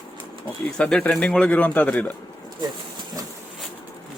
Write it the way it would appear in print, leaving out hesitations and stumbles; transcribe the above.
Okay, ಈಗ ಸದ್ಯ trending ಒಳಗೆ ಇರುವಂತದ್ರಿ ಇದು. ಎಸ್.